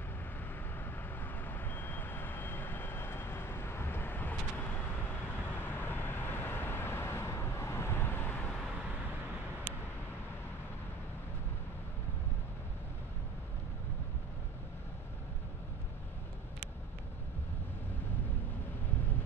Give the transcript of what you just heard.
(no speech)